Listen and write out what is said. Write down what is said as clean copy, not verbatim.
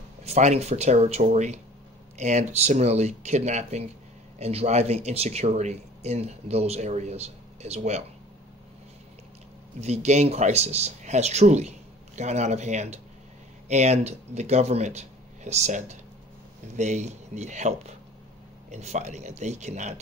fighting for territory, and similarly kidnapping and driving insecurity in those areas as well. The gang crisis has truly gone out of hand, and the government has said they need help in fighting it. They cannot